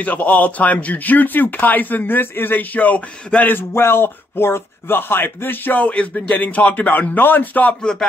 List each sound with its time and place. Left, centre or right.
0.0 s a man's voice: left
3.5 s speech: left